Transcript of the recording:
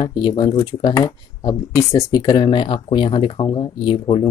ये बंद हो चुका है। अब इस स्पीकर में मैं आपको यहाँ दिखाऊंगा, ये वॉल्यूम।